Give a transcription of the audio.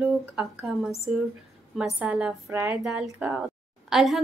लोग अक्का मसूर मसाला फ्राई दाल का।